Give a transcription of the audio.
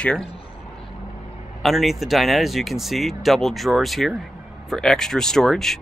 Here. Underneath the dinette, as you can see, double drawers here for extra storage.